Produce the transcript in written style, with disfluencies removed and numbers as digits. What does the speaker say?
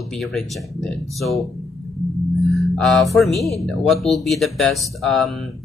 Be rejected. So for me, what will be the best